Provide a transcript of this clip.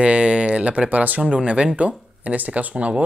La preparación de un evento, en este caso una boda.